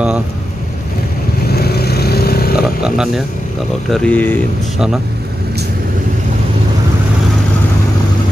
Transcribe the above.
Arah kanan ya kalau dari sana.